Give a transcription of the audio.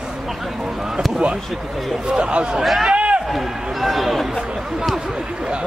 No właśnie.